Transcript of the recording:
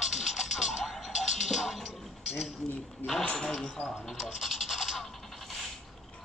哎，你那食堂已经发完了是吧？